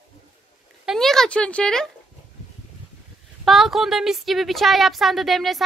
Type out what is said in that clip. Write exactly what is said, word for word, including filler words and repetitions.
Ya niye kaçıyorsun içeri? Balkonda mis gibi bir çay yapsan da demlesen.